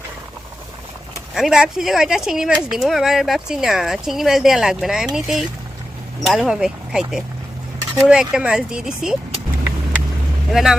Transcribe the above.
আমি ভাবছি যে কয়টা চিংড়ি মাছ দিব, আবার ভাবছি না চিংড়ি মাছ দেওয়া লাগবে না, এমনিতেই ভালো হবে খাইতে। পুরো একটা মাছ দিয়ে দিছি। এবার।